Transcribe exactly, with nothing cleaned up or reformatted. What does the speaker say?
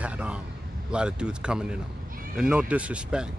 Had um a lot of dudes coming in them. And no disrespect.